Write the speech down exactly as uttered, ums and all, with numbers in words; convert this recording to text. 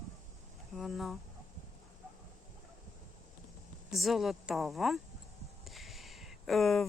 Вона золотава. Е,